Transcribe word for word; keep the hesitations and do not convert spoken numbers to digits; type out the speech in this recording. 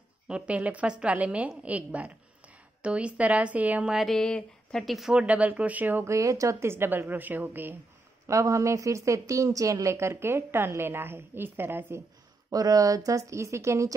और पहले फर्स्ट वाले में एक बार। तो इस तरह से हमारे thirty four double crochet हो गए, चौंतीस डबल क्रोशे हो गए। अब हमें फिर से तीन चेन लेकर के टर्न लेना है इस तरह से, और जस्ट इसी के नीचे।